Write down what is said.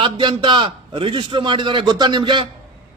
ಆದ್ಯಂತ register ಮಾಡಿದ್ದಾರೆ, ಗೊತ್ತಾ ನಿಮ್ಗೆ?